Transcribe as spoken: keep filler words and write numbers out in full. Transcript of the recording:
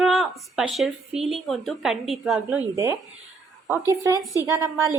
Special feeling ಅಂತೂ ಖಂಡಿತವಾಗ್ಲೂ ಇದೆ. ಓಕೆ ಫ್ರೆಂಡ್ಸ್, ಈಗ ನಮ್ಮ.